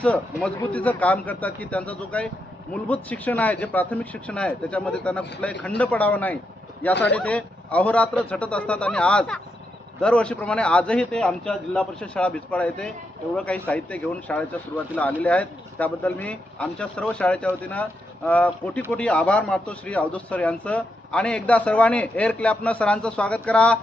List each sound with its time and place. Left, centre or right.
0.4 s a man's voice: centre